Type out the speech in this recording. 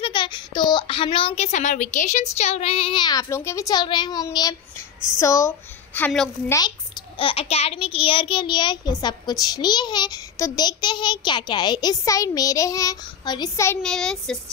तो हम लोगों के समर वेकेशंस चल रहे हैं, आप लोगों के भी चल रहे होंगे। सो हम लोग next academic year के लिए ये सब कुछ लिए हैं, तो देखते हैं क्या क्या है। इस साइड मेरे हैं और इस साइड मेरे सिस्टर।